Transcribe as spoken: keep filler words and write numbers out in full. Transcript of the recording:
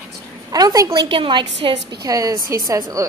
I don't think Lincoln likes his because he says it